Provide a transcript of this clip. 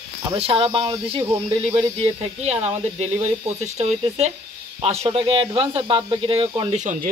আমরা সারা বাংলাদেশে home delivery দিয়ে থাকি। আর আমাদের ডেলিভারি প্রসেসটা হইতেছে 500 টাকা অ্যাডভান্স আর বাদ বাকি টাকা কন্ডিশন।